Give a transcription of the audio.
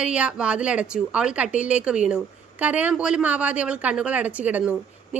വാതിലടച്ചു. അവൾ കട്ടിലിലേക്ക് വീണു. കരയാൻ പോലും ആവാതെ അവൾ കണ്ണുകൾ അടച്ചു കിടന്നു.